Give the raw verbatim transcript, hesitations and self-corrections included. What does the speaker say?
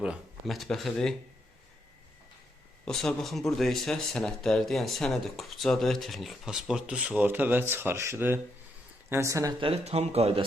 Bura mətbəxidir. Dostlar, baxın, burada isə sənədlərdir. Yəni sənədi kupçadır, texniki pasportdur, sığorta və çıxarışıdır. Yəni sənədləri tam qaydasındadır.